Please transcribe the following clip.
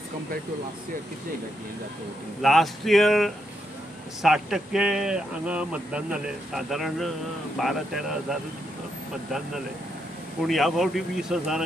Compare to last year कितले हें जाता? लास्ट इयर 60% हांगा मतदान जालें, सादारण 12-13 हजार मतदान जालें, पूण ह्या फावटी 20,000.